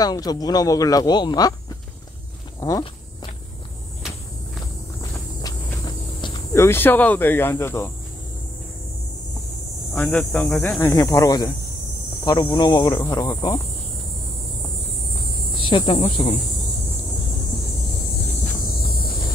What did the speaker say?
저 문어 먹으려고, 엄마? 어? 여기 쉬어가도 돼, 여기 앉아도. 앉았던 가지? 아니, 그냥 바로 가자. 바로 문어 먹으러 바로 갈까? 쉬었던 거 조금.